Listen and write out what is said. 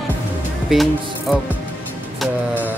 Pinch of the